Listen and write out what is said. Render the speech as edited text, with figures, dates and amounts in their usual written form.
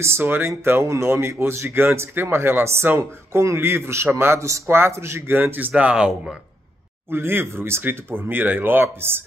Emissora, então, o nome Os Gigantes, que tem uma relação com um livro chamado Os Quatro Gigantes da Alma. O livro, escrito por Mira e Lopes,